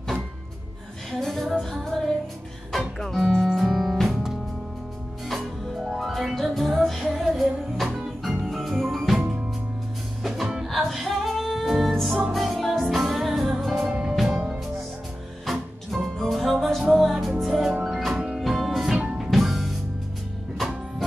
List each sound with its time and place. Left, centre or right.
1.1 s music: centre
5.9 s music: centre
10.2 s music: centre
13.7 s music: right
14.0 s music: centre
15.4 s music: centre